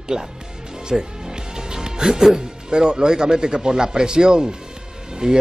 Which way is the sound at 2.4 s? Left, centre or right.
Right.